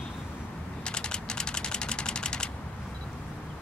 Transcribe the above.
(no speech)